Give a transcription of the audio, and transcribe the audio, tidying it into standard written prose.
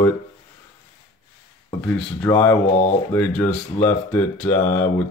Put a piece of drywall, they just left it with